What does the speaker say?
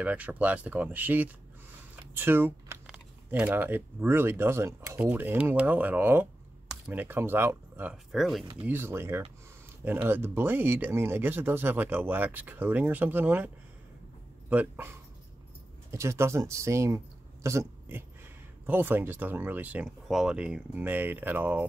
Extra plastic on the sheath, too, and it really doesn't hold in well at all. I mean, it comes out fairly easily here. And the blade, I mean, I guess it does have like a wax coating or something on it, but it just doesn't seem, the whole thing just doesn't really seem quality made at all.